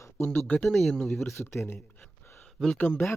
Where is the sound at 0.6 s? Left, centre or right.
Centre.